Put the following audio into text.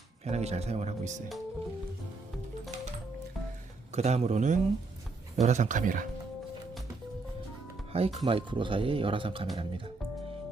편하게 잘 사용을 하고 있어요. 그 다음으로는 열화상 카메라, 하이크마이크로사의 열화상 카메라입니다.